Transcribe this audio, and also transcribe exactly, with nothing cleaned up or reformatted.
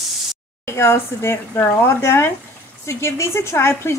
Y'all, so they're, they're all done. So give these a try. Please.